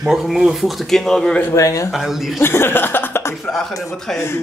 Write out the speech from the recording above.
Morgen moeten we vroeg de kinderen ook weer wegbrengen. Hij liegt. Ik vraag haar, wat ga jij doen?